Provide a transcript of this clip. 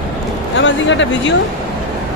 Amazing একটা video.